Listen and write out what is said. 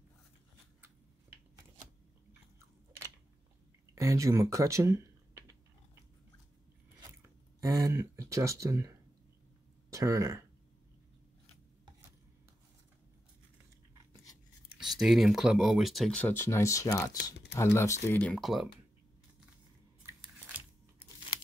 Andrew McCutchen and Justin Turner. Stadium Club always takes such nice shots. I love Stadium Club.